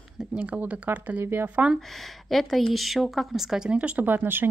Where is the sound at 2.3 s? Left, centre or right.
Centre.